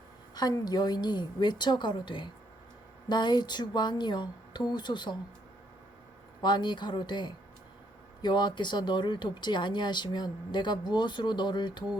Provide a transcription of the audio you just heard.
한 여인이 외쳐 가로되 나의 주 왕이여 도우소서. 왕이 가로되 여호와께서 너를 돕지 아니하시면 내가 무엇으로 너를